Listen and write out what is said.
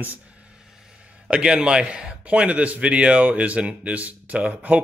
Again, my point of this video is to hope